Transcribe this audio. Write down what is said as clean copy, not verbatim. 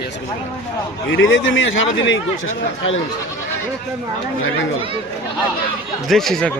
এটি দিয়ে তুমি সারাদিন এই দেশি ছাগল।